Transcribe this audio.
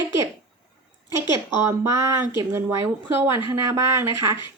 เก็บออมบ้าง เก็บเงินไว้เพื่อวันข้างหน้าบ้างนะคะ